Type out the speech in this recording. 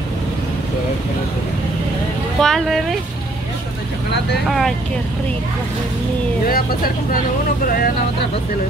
¿Cuál, bebé? Esto de chocolate. Ay, qué rico, mira. Yo voy a pasar comprando uno, pero allá en la otra pastelería.